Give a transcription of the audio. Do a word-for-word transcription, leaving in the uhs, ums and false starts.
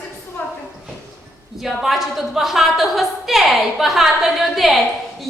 Зіпсувати. Я бачу тут багато гостей, багато людей.